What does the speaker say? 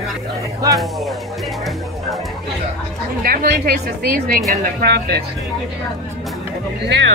But you can definitely taste the seasoning and the crawfish. Now,